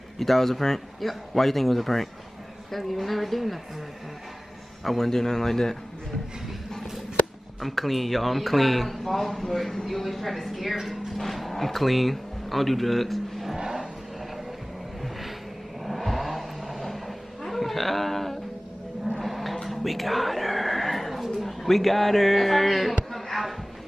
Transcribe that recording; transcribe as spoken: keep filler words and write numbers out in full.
You thought it was a prank? Yep. Why you think it was a prank? Because you would never do nothing like that. I wouldn't do nothing like that. I'm clean, y'all. I'm clean. You know I don't fall for it because you always try to scare me. I'm clean. I don't do drugs. We got her. We got her.